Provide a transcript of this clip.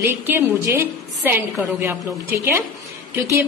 लिख के मुझे सेंड करोगे आप लोग, ठीक है, क्योंकि।